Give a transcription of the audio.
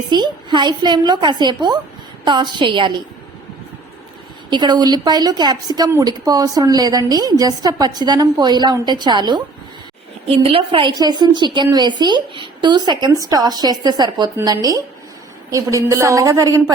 High ఫ్లేమ్లో కాసేపు toss చేయాలి. ఇక్కడ ఉల్లిపాయలు, క్యాప్సికమ్ ఉడికిపోవసరం లేదండి, జస్ట్ ఆ పచ్చిదనం పోయేలా ఉంటే చాలు. ఇందులో ఫ్రై చేసిన చికెన్ వేసి 2 సెకండ్స్ టాస్ చేస్తే సరిపోతుందండి. ఇప్పుడు ఇందులో సన్నగా తరిగిన